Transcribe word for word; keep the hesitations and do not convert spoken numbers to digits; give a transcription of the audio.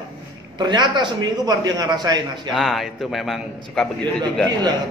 Ternyata seminggu baru dia ngerasain khasiat. Nah, itu memang suka begitu juga. Gila.